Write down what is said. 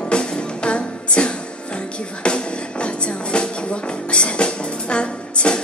Uptown, funk you up, uptown, funk you up. I said, uptown.